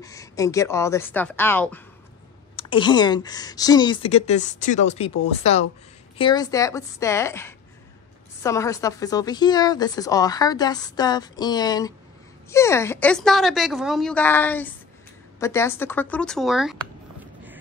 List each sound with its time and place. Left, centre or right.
0.0 s a woman's voice: centre